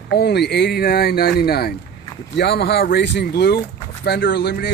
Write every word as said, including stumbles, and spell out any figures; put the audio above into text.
Only eighty-nine ninety-nine. With Yamaha Racing Blue, a fender eliminator.